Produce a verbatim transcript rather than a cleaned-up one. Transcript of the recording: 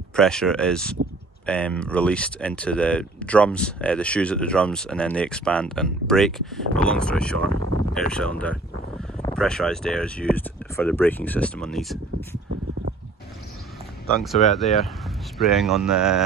Pressure is um, released into the drums, uh, the shoes at the drums, and then they expand and brake. But long story short, air cylinder, pressurized air is used for the braking system on these. Dunk's away out there spraying on the